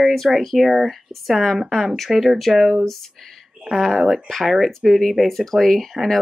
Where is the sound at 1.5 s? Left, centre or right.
Centre.